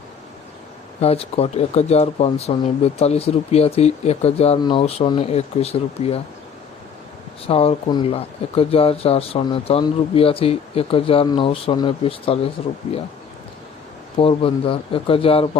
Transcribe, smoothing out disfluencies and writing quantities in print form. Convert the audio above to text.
રાજકોટ 1542 રૂપિયાથી 1921 રૂપિયા. સાવરકુંડલા 1403 રૂપિયાથી 1945 રૂપિયા. પોરબંદર 1000.